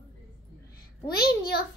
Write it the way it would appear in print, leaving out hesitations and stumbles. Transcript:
Bring your.